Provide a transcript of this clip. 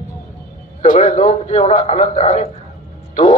सगळे लोक जे एवढा आनंद आणि तो.